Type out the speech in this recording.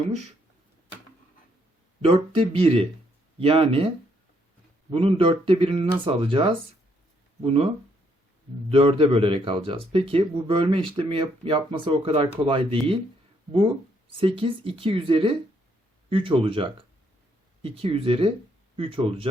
4'te 1'i. Yani bunun 4'te 1'ini nasıl alacağız? Bunu 4'e bölerek alacağız. Peki bu bölme işlemi yapması o kadar kolay değil. Bu 8 2 üzeri 3 olacak. 2 üzeri 3 olacak.